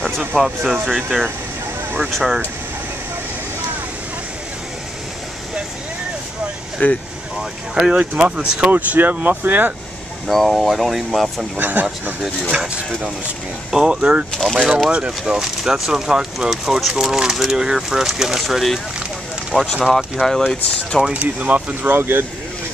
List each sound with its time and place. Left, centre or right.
0.3 s speech: centre
0.8 s speech: centre
6.8 s speech: left
7.9 s speech: right
10.2 s speech: centre
11.5 s speech: right
13.7 s speech: centre
14.3 s speech: centre
14.9 s speech: right; by 18.8 s centre
19.5 s speech: centre
20.2 s speech: centre
21.1 s speech: right
21.9 s speech: right